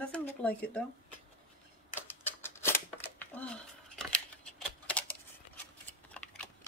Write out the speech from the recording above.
Doesn't look like it though. Oh, okay.